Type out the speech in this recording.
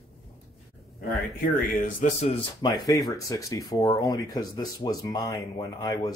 All right, here he is. This is my favorite 64, only because this was mine when I was